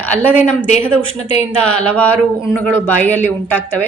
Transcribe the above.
ಅಲ್ಲದೆ ನಮ್ಮ ದೇಹದ ಉಷ್ಣತೆಯಿಂದ ಹಲವಾರು ಹುಣ್ಣುಗಳು ಬಾಯಿಯಲ್ಲಿ ಉಂಟಾಗ್ತವೆ.